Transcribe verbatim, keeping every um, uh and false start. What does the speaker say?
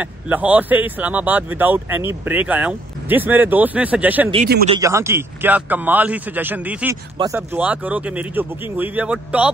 लाहौर से Islamabad without any break आया हूँ। जिस मेरे दोस्त ने सजेशन दी थी मुझे यहाँ की, क्या कमाल ही सजेशन दी थी। बस अब दुआ करो कि मेरी जो बुकिंग हुई है वो टॉप।